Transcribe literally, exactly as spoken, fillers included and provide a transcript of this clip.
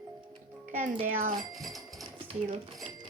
Candy Steel.